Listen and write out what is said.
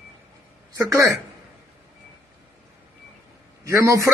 C'est clair. J'ai mon frère.